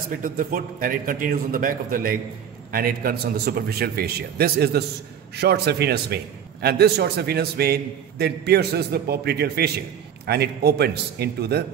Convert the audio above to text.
Aspect of the foot, and it continues on the back of the leg, and it comes on the superficial fascia. This is the short saphenous vein, and this short saphenous vein then pierces the popliteal fascia and it opens into the